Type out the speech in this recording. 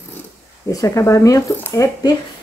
Esse acabamento é perfeito.